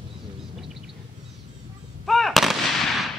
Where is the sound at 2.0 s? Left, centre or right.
Centre.